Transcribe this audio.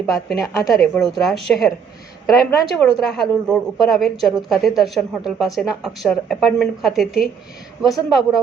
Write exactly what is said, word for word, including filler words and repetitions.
બાતમીના આધારે વડોદરા શહેર ક્રાઇમ બ્રાન્ચે વડોદરા હાલોલ રોડ ઉપર આવેલ જરોદ ખાતે દર્શન હોટલ પાસેના અક્ષર એપાર્ટમેન્ટ ખાતેથી વસંત બાબુરાવ.